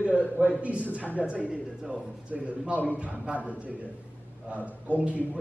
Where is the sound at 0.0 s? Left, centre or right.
Right.